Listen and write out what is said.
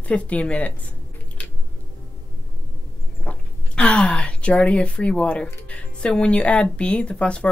15 minutes. Giardia free water. So when you add B, the